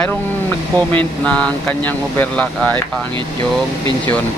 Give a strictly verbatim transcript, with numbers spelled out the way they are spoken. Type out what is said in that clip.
Mayroong nag-comment na ang kanyang overlock ay pangit yung tension.